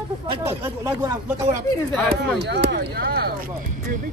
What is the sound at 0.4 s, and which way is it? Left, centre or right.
Speech, centre.